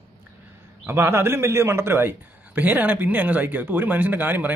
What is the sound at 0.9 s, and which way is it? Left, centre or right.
Speech, right.